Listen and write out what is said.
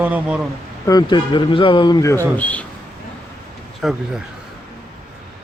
Moronu. Ön tedbirimizi alalım diyorsunuz. Çok güzel.